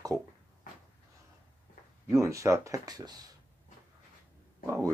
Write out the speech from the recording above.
Colt. You in South Texas. Well, we